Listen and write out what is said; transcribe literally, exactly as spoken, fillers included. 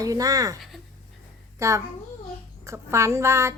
อยู่หน้า กับ ฝันว่า